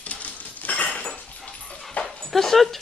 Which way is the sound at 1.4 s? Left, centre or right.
Left.